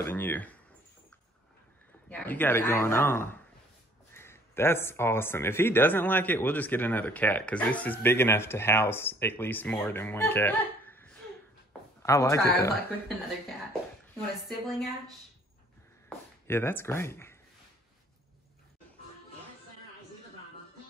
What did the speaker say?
Than you. Yeah, you got it going on. That's awesome. If he doesn't like it, we'll just get another cat because this is big enough to house at least more than one cat. I like it though. Try luck with another cat. You want a sibling, Ash? Yeah, that's great.